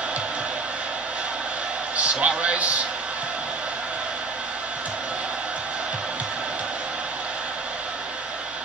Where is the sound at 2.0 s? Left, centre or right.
Right.